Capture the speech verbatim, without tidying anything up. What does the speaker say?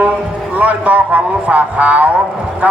รอยต่อของฝาขาวกับ